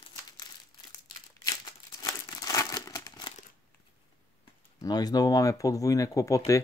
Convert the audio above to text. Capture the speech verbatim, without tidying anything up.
No i znowu mamy podwójne kłopoty.